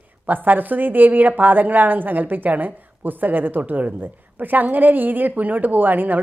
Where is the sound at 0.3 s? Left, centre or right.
Right.